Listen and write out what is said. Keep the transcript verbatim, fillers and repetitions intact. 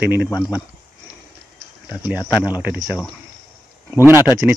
Ini teman-teman. Udah kelihatan kalau dari jauh. Mungkin ada jenis.